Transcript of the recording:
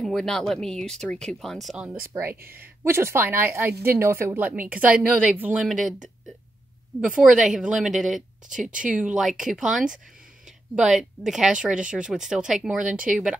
Would not let me use 3 coupons on the spray, which was fine. I didn't know if it would let me, because I know they've limited, before they have limited it to 2 like coupons, but the cash registers would still take more than 2. But